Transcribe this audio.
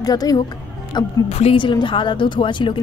যতই হোক ভুলে গেছিলাম যে হাত আদৌ ধোয়া ছিল।